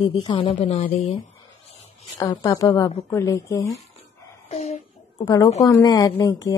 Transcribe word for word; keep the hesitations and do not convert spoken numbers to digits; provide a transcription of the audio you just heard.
दीदी खाना बना रही है और पापा बाबू को लेके हैं। बड़ों को हमने ऐड नहीं किया।